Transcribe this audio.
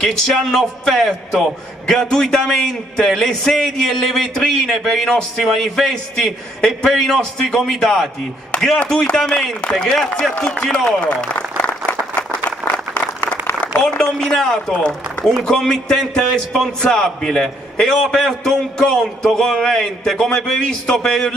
Che ci hanno offerto gratuitamente le sedie e le vetrine per i nostri manifesti e per i nostri comitati, gratuitamente, grazie a tutti loro. Ho nominato un committente responsabile e ho aperto un conto corrente come previsto per